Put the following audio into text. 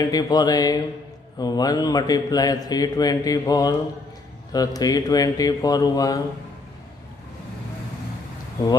24 है, 1 मल्टीप्लाई 324, तो 324 हुआ।